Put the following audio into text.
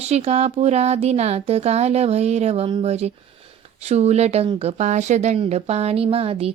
काशिकापुराधिनाथ कालभैरवं भजे. शूलटङ्कपाशदण्डपाणिमादि.